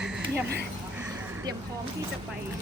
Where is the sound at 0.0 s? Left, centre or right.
Centre.